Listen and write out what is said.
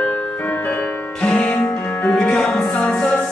Pain will become a sunset.